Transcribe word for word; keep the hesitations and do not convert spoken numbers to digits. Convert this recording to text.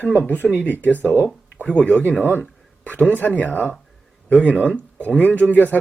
설마 무슨 일이 있겠어? 그리고 여기는 부동산이야. 여기는 공인중개사.